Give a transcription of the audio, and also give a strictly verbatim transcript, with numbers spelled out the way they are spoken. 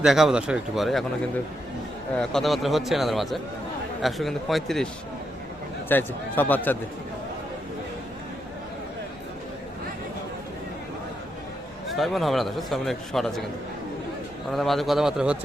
দেখাবো দর্শক একটু পরে। এখনো কিন্তু আহ, কথাবার্তা হচ্ছে এনাদের মাঝে। একশো কিন্তু পঁয়ত্রিশ চাইছে সব বাচ্চাদের। ছয় মন হবে না দর্শক, ছয় মন একটু শর্ট আছে কিন্তু ওনাদের মাঝে কথাবার্তা হচ্ছে।